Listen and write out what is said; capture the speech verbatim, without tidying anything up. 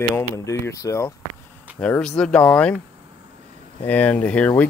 Film and do yourself. There's the dime, and here we